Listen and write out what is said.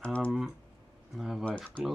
Now I've closed.